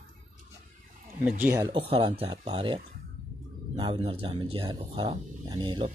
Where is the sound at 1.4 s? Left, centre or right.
Centre.